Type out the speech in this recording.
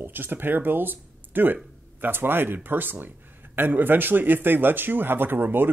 Just to pay our bills, do it. That's what I did personally. And eventually, if they let you have like a remote